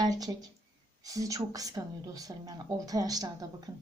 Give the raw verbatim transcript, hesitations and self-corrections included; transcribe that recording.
Erkek sizi çok kıskanıyor dostlarım. Yani orta yaşlarda bakın.